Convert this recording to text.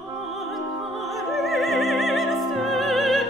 (no speech)